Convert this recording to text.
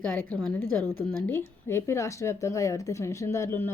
కార్యక్రమం అనేది జరుగుతుందండి. ఏపీ రాష్ట్ర వ్యాప్తంగా ఎవరైతే పెన్షన్దారులు ఉన్నారో.